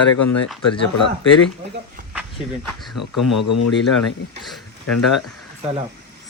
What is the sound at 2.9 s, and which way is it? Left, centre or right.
Speech, left.